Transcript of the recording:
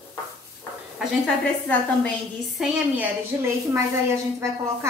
A gente vai precisar também de 100 ml de leite, mas aí a gente vai colocar